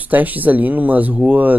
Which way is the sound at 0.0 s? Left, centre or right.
Right.